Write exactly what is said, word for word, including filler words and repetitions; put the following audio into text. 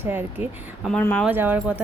আর কি। আমার মাও যাওয়ার কথা।